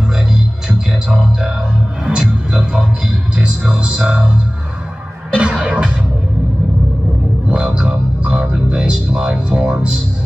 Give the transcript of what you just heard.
Ready to get on down to the funky disco sound. Welcome, carbon-based life forms.